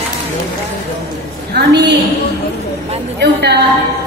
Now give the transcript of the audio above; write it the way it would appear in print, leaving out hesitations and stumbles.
हामी एउटा।